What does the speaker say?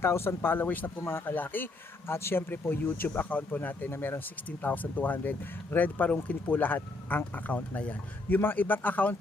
Thousand followers na po, mga kalaki. At syempre po YouTube account po natin na meron 16,200. Red Parunquin po lahat ang account na yan. Yung mga ibang account